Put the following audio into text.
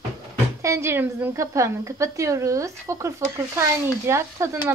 Tenceremizin kapağını kapatıyoruz. Fokur fokur kaynayacak. Tadına